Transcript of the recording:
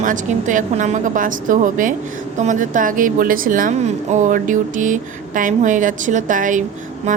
মাছ কিন্তু এখন আমাকে বাছতে হবে। তোমাদের তো আগেই বলেছিলাম ও ডিউটি টাইম হয়ে যাচ্ছিলো, তাই।